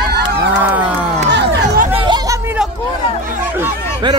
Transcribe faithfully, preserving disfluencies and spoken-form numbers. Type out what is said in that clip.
Ah. ¿Dónde llega mi locura? Pero